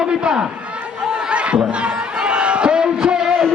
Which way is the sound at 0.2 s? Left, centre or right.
Right.